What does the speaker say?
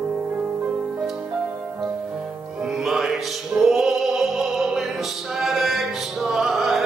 My soul in sad exile.